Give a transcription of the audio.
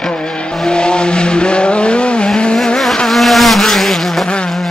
(no speech)